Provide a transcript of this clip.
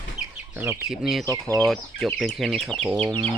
สำหรับคลิปนี้ก็ขอจบเพียงแค่นี้ครับผม